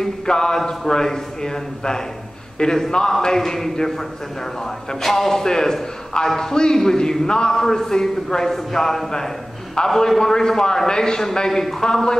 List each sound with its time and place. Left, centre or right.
0.0 s a man's voice: centre
5.0 s a man's voice: centre